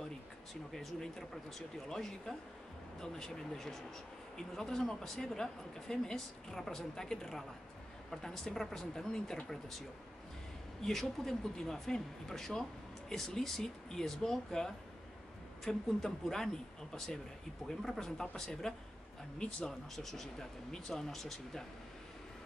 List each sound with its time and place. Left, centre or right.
0.7 s speech: centre
10.8 s speech: centre
20.0 s speech: centre